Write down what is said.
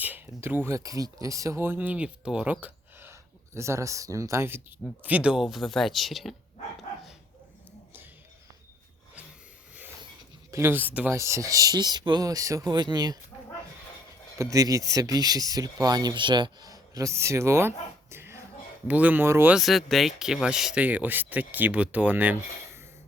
2 квітня сьогодні, вівторок. Зараз навіть відео ввечері. Плюс 26 було сьогодні. Подивіться, більшість тюльпанів вже розцвіло. Були морози, деякі, бачите, ось такі бутони.